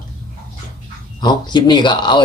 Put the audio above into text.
เอาคลิปนี้ก็เอา